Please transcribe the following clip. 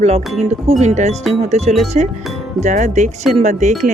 ব্লগটি কিন্তু খুব ইন্টারেস্টিং হতে চলেছে। যারা দেখছেন বা দেখলেন।